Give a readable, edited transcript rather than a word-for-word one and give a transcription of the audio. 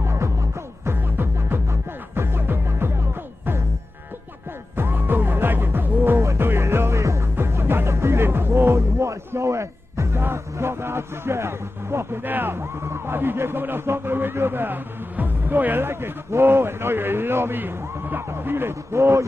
Know you like it, oh, I know you love it. You got the feeling, oh, you want to show it. Time to come out to share, fucking out. My DJ coming up song in the window now. Know you like it, oh, I know you love it. You got the feeling, oh, you